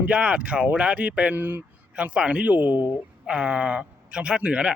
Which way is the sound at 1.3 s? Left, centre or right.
Right.